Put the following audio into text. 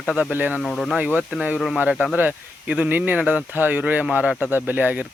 ಬೆಲೆಯನ್ನು ನೋಡೋಣ. ಇವತ್ತಿನ ಈರುಳ್ಳಿ ಮಾರಾಟ ಅಂದರೆ ಇದು ನಿನ್ನೆ ನಡೆದಂತಹ ಈರುಳ್ಳಿ ಮಾರಾಟದ ಬೆಲೆ ಆಗಿರ್ತದೆ.